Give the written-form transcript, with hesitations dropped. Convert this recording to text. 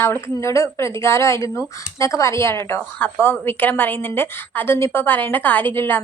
അവൾക്ക് നിന്നോട് പ്രതികാരമായിരുന്നു എന്നൊക്കെ പറയുകയാണ് കേട്ടോ. അപ്പോൾ വിക്രം പറയുന്നുണ്ട്, അതൊന്നും ഇപ്പോൾ പറയേണ്ട കാര്യമില്ലല്ലോ.